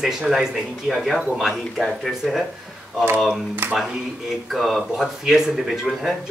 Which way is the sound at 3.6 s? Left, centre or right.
Right.